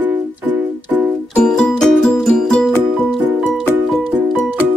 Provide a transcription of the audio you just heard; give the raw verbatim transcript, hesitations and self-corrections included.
(no speech)